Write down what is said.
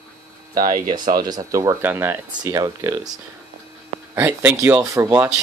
I guess I'll just have to work on that and see how it goes. Alright, thank you all for watching.